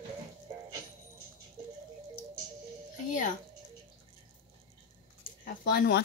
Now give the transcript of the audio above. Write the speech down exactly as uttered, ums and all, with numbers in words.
Yeah. Have fun watching.